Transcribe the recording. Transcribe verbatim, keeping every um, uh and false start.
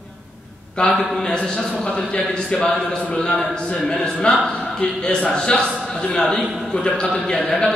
कहा कि तुमने ऐसे शख्स को कत्ल किया कि जिसके बारे में रसूलुल्लाह ने से मैंने सुना कि ऐसा शख्स हुज्र अदी को जब कत्ल किया जाएगा।